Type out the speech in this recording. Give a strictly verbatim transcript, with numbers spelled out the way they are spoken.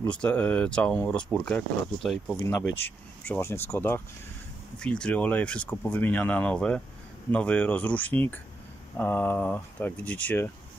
Luster, całą rozpórkę, która tutaj powinna być przeważnie w Skodach. Filtry, oleje, wszystko powymieniane na nowe. Nowy rozrusznik, a tak widzicie,